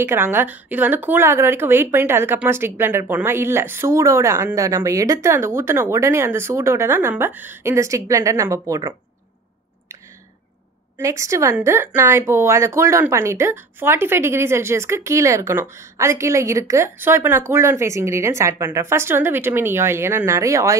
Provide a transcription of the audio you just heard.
கேட்குறாங்க, இது வந்து கூல் ஆகுற வரைக்கும் வெயிட் பண்ணிட்டு அதுக்கப்புறமா ஸ்டிக் பிளெண்டர் போகணுமா? இல்லை, சூடோட அந்த நம்ம எடுத்து அந்த ஊற்றின உடனே அந்த சூடோட தான் நம்ம இந்த ஸ்டிக் பிளெண்டர் நம்ம போடுறோம். நெக்ஸ்ட்டு வந்து நான் இப்போது அதை கூல் டவுன் பண்ணிவிட்டு 45 டிகிரி செல்சியஸ்க்கு கீழே இருக்கணும், அது கீழே இருக்குது. ஸோ இப்போ நான் cool down face ingredients add பண்ணுறேன். ஃபஸ்ட்டு வந்து vitamin E oil, ஏன்னா நிறைய ஆயில்.